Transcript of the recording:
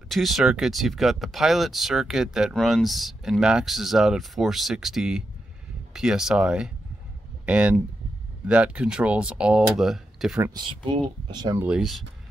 Two circuits. You've got the pilot circuit that runs and maxes out at 460 PSI, and that controls all the different spool assemblies.